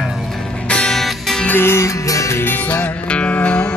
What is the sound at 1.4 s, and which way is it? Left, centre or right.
Music, left.